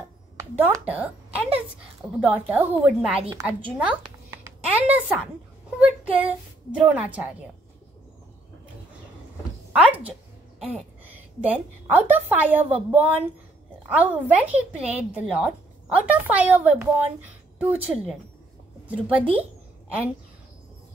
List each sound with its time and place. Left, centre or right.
0.6 s a woman's voice: centre
3.7 s a sound: centre
5.8 s a woman's voice: centre
9.7 s a woman's voice: centre